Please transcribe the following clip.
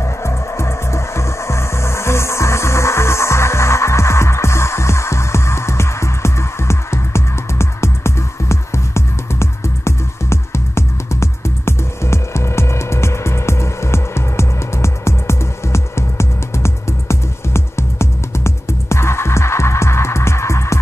(no speech)